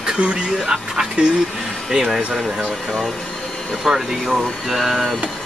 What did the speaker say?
Anyways, whatever the hell they're called. They're part of the old.